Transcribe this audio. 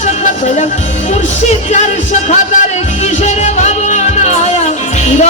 সখা দয়াল মুর্শিদ যার সখা তার কিসের ভাবনা?